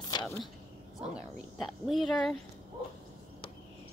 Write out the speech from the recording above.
Awesome. So I'm going to read that later.